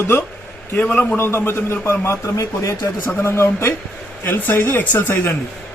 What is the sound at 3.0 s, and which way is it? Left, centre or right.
A man's voice, left.